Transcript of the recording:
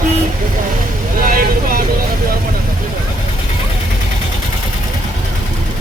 எல்லாம் 500 ரூபா 600 ரூபா கம்மி வர மாட்டாங்க.